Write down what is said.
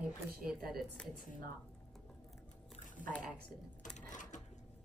I appreciate that it's not by accident.